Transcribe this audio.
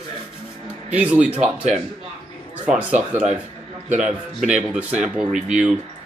Easily top 10 as far as stuff that I've been able to sample, review.